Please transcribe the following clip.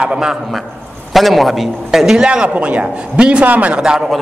Maa fo ma pa ne mosã bɩ lislaangã pʋgẽ yaa bii fãa manegda a rogdbã.